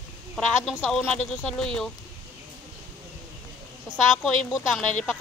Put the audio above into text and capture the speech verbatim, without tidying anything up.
Para atong sa una dito sa luyo. Sa sako ibutang dahil.